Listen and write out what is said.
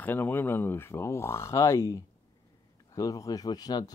לכן אומרים לנו, ברוך חי, הקדוש ברוך הוא יש בו את שני.